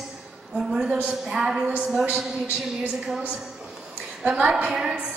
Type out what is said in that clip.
or in one of those fabulous motion picture musicals. But my parents